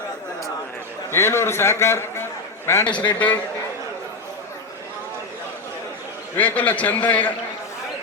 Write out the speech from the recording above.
Eluru Shekhar, Manesh Reddy, Vekulla Chandaiah.